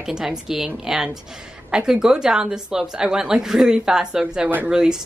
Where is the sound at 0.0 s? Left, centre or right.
Centre.